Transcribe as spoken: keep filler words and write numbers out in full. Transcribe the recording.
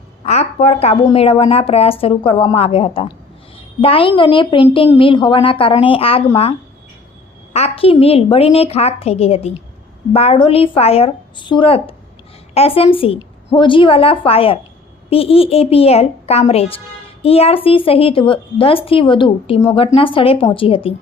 આગ પર કાબૂ મેળવવાના પ્રયાસ શરૂ કરવામાં આવ્યા હતા. ડાઇંગ અને પ્રિન્ટિંગ મિલ હોવાના કારણે આગમાં આખી મિલ બળીને ખાખ થઈ ગઈ હતી. Bardoli fire, Surat SMC, Hojiwala fire, પીઈએપીએલ Kamrej, ERC સહિત દસથી વધુ ટીમો ઘટના સ્થળે પહોંચી હતી.